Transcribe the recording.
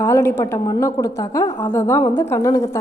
காலடிப்பட்ட மண்ணை கொடுத்தாக்கா அதை தான் வந்து கண்ணனுக்கு.